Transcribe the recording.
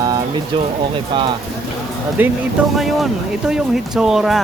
Medyo okay pa. Then ito ngayon, ito yung hitsura.